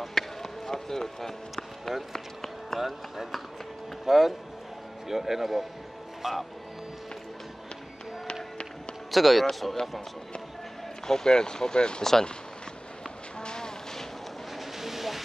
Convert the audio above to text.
After you turn, turn, turn, and turn your elbow up。这个也手要放手。Hold balance, hold balance。算。